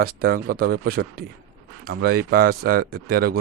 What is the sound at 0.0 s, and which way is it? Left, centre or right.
Speech, right.